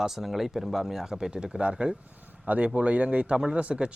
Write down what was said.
ஆசனங்களை பெரும்பான்மையாக பெற்றிருக்கிறார்கள். அதேபோல இலங்கை தமிழரசு கட்சி.